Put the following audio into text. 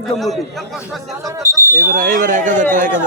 এইবার 1000 1000।